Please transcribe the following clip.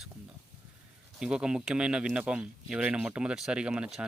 తెలుసుకుందాం. ఇంకొక ముఖ్యమైన విన్నపం, ఎవరైనా మొట్టమొదటిసారిగా మన ఛానల్.